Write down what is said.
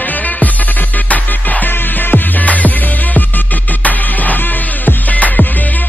(no speech)